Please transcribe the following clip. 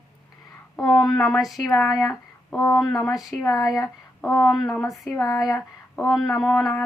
ఓం నమ శివాయ, ఓం నమ శివాయ, ఓం నమ శివాయ, ఓం నమో.